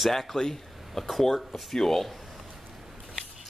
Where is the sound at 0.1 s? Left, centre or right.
Centre.